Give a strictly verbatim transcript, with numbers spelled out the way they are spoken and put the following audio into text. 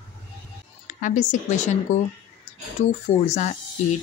अब इस इक्वेशन को टू फोर ज़ा एट।